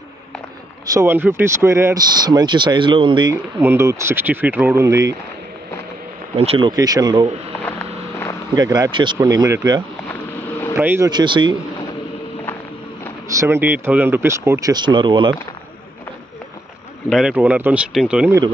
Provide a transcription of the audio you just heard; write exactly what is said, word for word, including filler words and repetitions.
So one fifty square yards మంచి సైజులో ఉంది. ముందు sixty feet road ఉంది, మంచి లొకేషన్లో. ఇంకా గ్రాబ్ చేసుకోండి ఇమీడియట్గా. ప్రైస్ వచ్చేసి seventy eight thousand rupees quote చేస్తున్నారు ఓనర్. డైరెక్ట్ ఓనర్తో సిట్టింగ్తో మీరు.